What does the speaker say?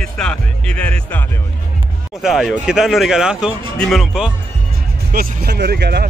Estate, ed era estate oggi. Taio, che ti hanno regalato? Dimmelo un po'. Cosa ti hanno regalato?